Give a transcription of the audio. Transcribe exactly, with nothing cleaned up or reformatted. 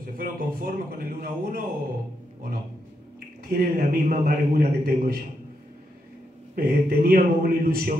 ¿Se fueron conformes con el uno a uno o, o no? Tienen la misma amargura que tengo yo. Eh, teníamos una ilusión.